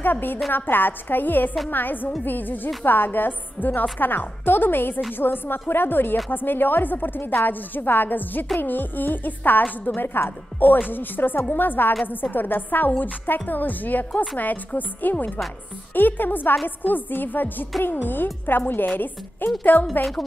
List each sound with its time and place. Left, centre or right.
0.0 s a woman's voice: left
19.6 s a woman's voice: left